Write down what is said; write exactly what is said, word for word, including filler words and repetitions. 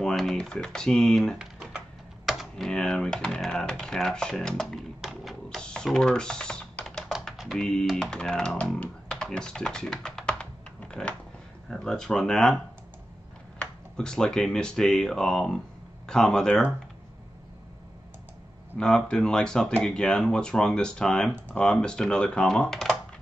twenty fifteen, and we can add a caption equals source V D E M Institute. Okay, and let's run that. Looks like I missed a um, comma there. Nope, didn't like something again. What's wrong this time? Oh, I missed another comma.